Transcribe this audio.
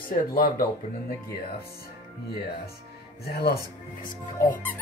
Sid loved opening the gifts. Yes. Is that a little... Oh.